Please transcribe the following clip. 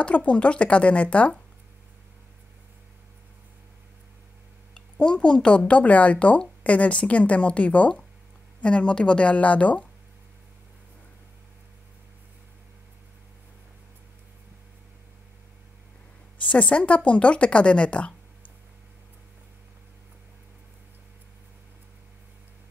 4 puntos de cadeneta, un punto doble alto en el siguiente motivo, en el motivo de al lado, 60 puntos de cadeneta.